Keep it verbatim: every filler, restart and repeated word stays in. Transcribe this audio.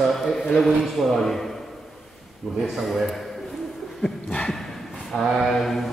Uh, Eloise, where are you? You're here somewhere. And.